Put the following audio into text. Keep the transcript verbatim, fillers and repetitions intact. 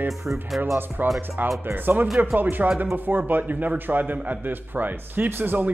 Approved hair loss products out there. Some of you have probably tried them before, but you've never tried them at this price. Keeps is only